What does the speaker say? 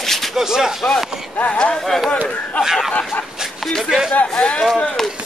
Good shot. That had to hurt. He said that had to hurt.